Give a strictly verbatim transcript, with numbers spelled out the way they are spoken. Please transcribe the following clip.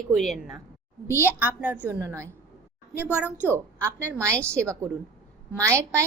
কইরেন না। বিয়ে আপনার জন্য নয়। আপনি বরঞ্চ আপনার মায়ের সেবা করুন। মায়ের পায়ে।